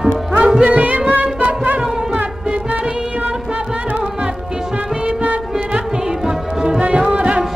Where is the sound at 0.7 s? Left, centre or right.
Right.